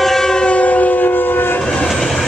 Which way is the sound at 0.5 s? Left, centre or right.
Left.